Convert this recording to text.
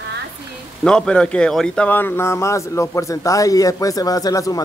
Ah, sí. No, pero es que ahorita van nada más los porcentajes y después se va a hacer la suma.